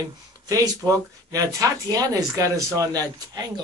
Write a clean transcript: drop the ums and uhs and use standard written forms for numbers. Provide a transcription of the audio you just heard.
Facebook. Now, Tatiana's got us on that Tango.